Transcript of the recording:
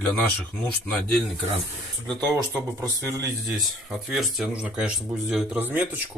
Для наших нужд на отдельный кран. Для того, чтобы просверлить здесь отверстие, нужно, конечно, будет сделать разметочку.